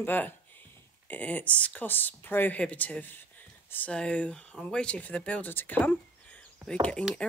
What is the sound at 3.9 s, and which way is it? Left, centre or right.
Speech, left.